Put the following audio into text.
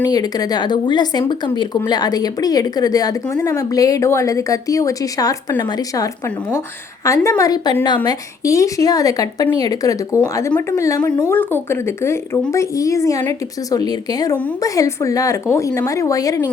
எடுக்கிறது, அதை உள்ள செம்பு கம்பி இருக்கும்ல, அதை எப்படி எடுக்கிறது, அதுக்கு வந்து நம்ம பிளேடோ அல்லது கத்தியோ வச்சு ஷார்ப் பண்ண மாதிரி ஷார்ப் பண்ணுவோம். அந்த மாதிரி பண்ணாமல் ஈஸியாக அதை கட் பண்ணி எடுக்கிறதுக்கும், அது மட்டும் இல்லாமல் நூல் கோக்கிறதுக்கு ரொம்ப ஈஸியான டிப்ஸு சொல்லியிருக்கேன். ரொம்ப ஹெல்ப்ஃபுல்லாக இருக்கும். இந்த மாதிரி ஒயரை நீங்கள்.